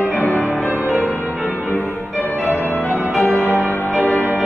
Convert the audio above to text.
(no speech)